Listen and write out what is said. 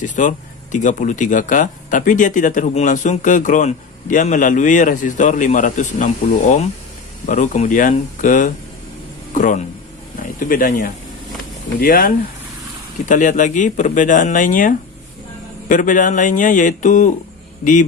Resistor 33K, tapi dia tidak terhubung langsung ke ground. Dia melalui resistor 560 ohm, baru kemudian ke ground. Nah, itu bedanya. Kemudian kita lihat lagi perbedaan lainnya. Perbedaan lainnya yaitu di